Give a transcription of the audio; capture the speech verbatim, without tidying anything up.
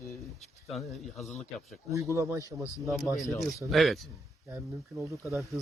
Çıktıktan hazırlık yapacaklar. Uygulama aşamasından Belli bahsediyorsanız Evet. yani mümkün olduğu kadar hızlı.